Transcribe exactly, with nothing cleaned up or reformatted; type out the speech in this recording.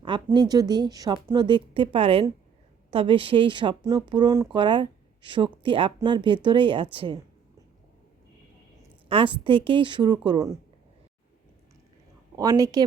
আপনি যদি স্বপ্ন দেখতে পারেন, তবে সেই স্বপ্ন পূরণ করার শক্তি আপনার ভেতরেই আছে। আজ থেকেই শুরু করুন। অনেকে।